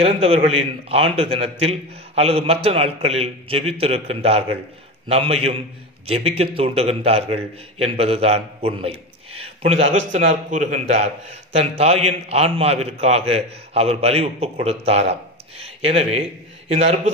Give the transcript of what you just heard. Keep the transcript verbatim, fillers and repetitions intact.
இறந்தவர்களின் ஆண்டு தினத்தில் அல்லது மற்ற நாட்களில் ஜெபித்திருக்கின்றார்கள். நம்மையும் ஜெபிக்க தூண்டுகின்றார்கள் என்பதுதான் உண்மை. புனித அகஸ்தினார் கூறுகின்றார், தன் தாயின் ஆன்மாவிற்காக அவர் பலி ஒப்புக் கொடுத்தாராம். எனவே இந்த அற்புத